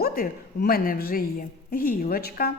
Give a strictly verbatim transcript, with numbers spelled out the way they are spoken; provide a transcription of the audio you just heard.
В мене вже є гілочка.